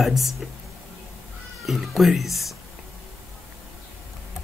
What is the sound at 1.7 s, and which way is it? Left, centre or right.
Speech, centre.